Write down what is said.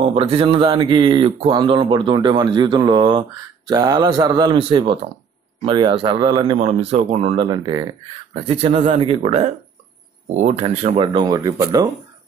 ప్రతి చిన్నదానికి ఎక్కువ ఆందోళన పడుతూ ఉంటే మన జీవితంలో చాలా సరదాలు మిస్ అయిపోతాం. మరి ఆ సరదాలన్నీ మనం మిస్ అవ్వకుండా ఉండాలంటే ప్రతి చిన్నదానికి కూడా ఓ టెన్షన్ పడడం, వర్రీ పడడం.